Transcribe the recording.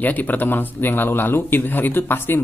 Ya, di pertemuan yang lalu-lalu, idhar itu pasti